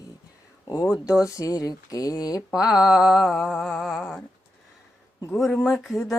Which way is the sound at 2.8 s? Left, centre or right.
Centre.